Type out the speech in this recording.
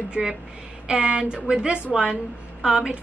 Drip. And with this one, it